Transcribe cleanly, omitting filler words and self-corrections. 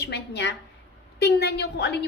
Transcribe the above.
Niya, tingnan nyo kung alin yung